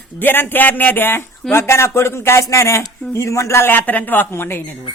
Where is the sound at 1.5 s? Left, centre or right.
Left.